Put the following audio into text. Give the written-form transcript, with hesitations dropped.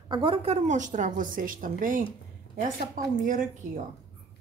Agora eu quero mostrar a vocês também essa palmeira aqui, ó.